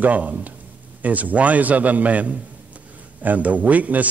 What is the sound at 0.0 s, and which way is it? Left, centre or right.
A man's voice, right.